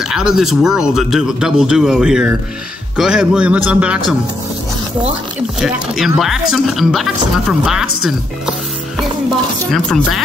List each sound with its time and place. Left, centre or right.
0.0 s speech: centre
5.6 s speech: centre
9.7 s speech: centre